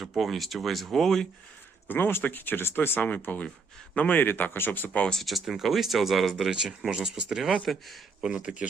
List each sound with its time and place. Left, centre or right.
0.2 s speech: centre
1.9 s a man's voice: left
5.2 s speech: centre
6.5 s speech: centre
8.2 s speech: centre